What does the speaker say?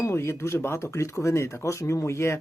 Є дуже багато клітковини, також у ньому є.